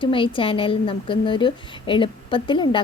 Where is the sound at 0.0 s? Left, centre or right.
Centre.